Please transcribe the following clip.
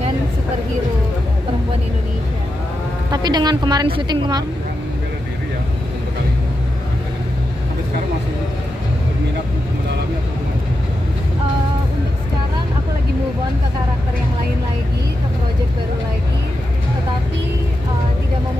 Superhero perempuan Indonesia. Tapi dengan kemarin syuting kemarin bela diri ya untuk kali ini. Sampai sekarang masih berminat untuk mendalami atau gimana? Untuk sekarang aku lagi move on ke karakter yang lain lagi, ke project baru lagi, tetapi tidak.